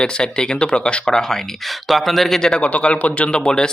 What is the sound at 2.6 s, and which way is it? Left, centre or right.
A man's voice, left.